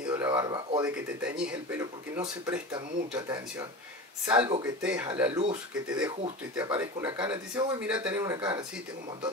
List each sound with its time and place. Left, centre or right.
0.0 s a sound: centre
1.2 s speech: centre
4.8 s speech: centre
6.6 s speech: centre